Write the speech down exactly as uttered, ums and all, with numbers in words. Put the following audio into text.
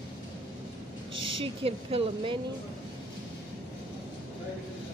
Chicken pelmeni.